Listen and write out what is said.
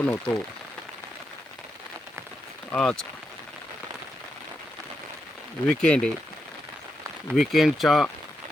होतो. आज विकेंड आहे. विकेंडच्या.